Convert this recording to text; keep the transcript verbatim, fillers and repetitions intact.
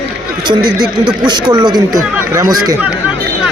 পিছন দিক দিয়ে কিন্তু পুশ করলো কিন্তু র্যামোসকে।